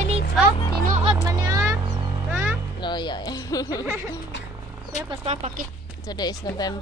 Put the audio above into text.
Oh, tinuod man niya. Ha? No, yeah. Kaya pas papakit. Today is November.